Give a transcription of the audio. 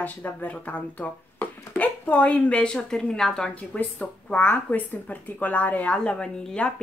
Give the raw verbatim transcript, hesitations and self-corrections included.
Piace davvero tanto. E poi invece ho terminato anche questo qua, questo in particolare alla vaniglia.